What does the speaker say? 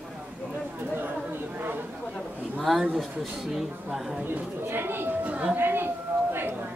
हिमाल जस्तो शिर, पहाड जस्तो।